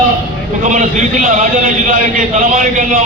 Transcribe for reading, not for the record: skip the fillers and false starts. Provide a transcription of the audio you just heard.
ఒక మన సిరిసిల్ల రాజన్న జిల్లాకి తలమానికంగా.